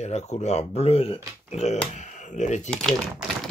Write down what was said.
La couleur bleue de l'étiquette.